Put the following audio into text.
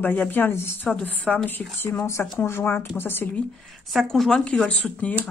Bah, il y a bien les histoires de femmes, effectivement, sa conjointe, bon ça c'est lui, sa conjointe qui doit le soutenir.